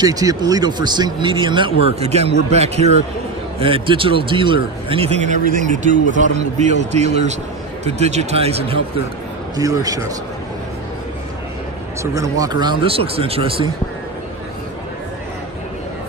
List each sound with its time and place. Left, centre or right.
0.0 s a man's voice: centre
12.0 s speech: centre